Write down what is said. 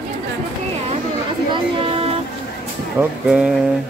Oke ya, terima kasih banyak. Oke.